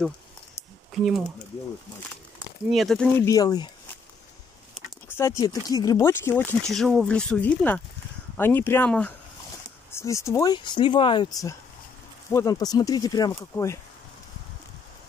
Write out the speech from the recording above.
К нему. Нет, это не белый. Кстати, такие грибочки очень тяжело в лесу видно. Они прямо с листвой сливаются. Вот он, посмотрите, прямо какой.